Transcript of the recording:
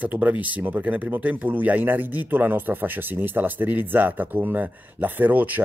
Stato bravissimo perché nel primo tempo lui ha inaridito la nostra fascia sinistra, l'ha sterilizzata con la ferocia.